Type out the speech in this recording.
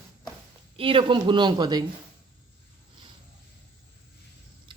এইরকম কোনো অঙ্ক দেয়।